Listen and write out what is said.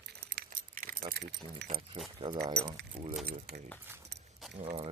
Te patyki mi tak przeszkadzają w ulewie, hej. No ale.